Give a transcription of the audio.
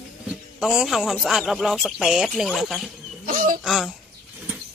ต้องทำความสะอาดรอบๆสักแป๊บหนึ่งนะคะ